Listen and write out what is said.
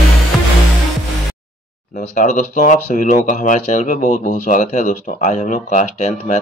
नमस्कार दोस्तों, आप सभी लोगों का हमारे चैनल पे बहुत बहुत स्वागत है। दोस्तों आज हम लोग class 10th math.